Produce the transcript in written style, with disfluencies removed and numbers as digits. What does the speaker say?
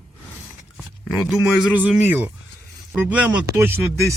Ну, думаю, зрозуміло. Проблема точно десь.